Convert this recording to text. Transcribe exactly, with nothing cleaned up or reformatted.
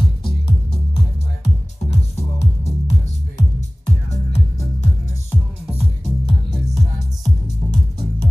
Чик-чик, плай-плай, танцпол, танцбит. Нет, это не шум сигнализации.